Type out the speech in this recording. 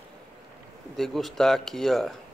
Degustar aqui, ó.